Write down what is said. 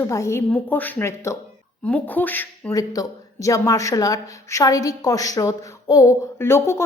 ঐতিহ্যবাহী মুখোশ নৃত্য, যা মার্শাল আর্ট, শারীরিক কসরত ও লোক।